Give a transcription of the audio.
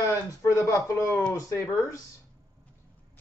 For the Buffalo Sabres.